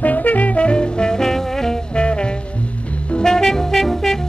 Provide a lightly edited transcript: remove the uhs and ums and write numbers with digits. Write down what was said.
(no speech)